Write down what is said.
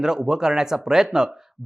उभं करण्याचा प्रयत्न.